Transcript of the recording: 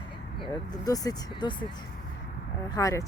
Досить, досить гаряче.